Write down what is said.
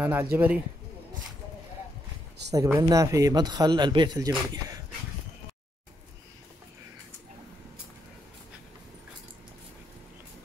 النعناع الجبلي استقبلنا في مدخل البيت الجبلي.